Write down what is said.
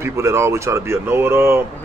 People that always try to be a know-it-all.